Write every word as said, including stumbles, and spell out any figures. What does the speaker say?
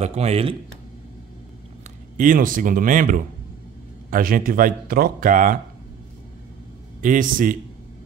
Com ele. E no segundo membro, a gente vai trocar esse.